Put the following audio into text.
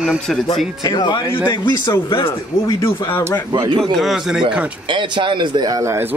Them to the T. And why do you think we so vested? What we do for Iraq? We put guns in their country. And China's their ally as